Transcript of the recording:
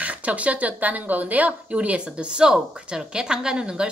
적셔졌다는 건데요. 요리에서도 soak, 저렇게 담가놓는 걸.